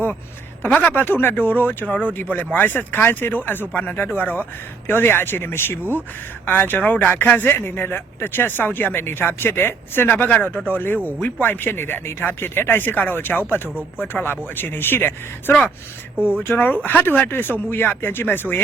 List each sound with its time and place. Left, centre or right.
0.6 s speech: left
16.1 s speech: centre
16.4 s speech: left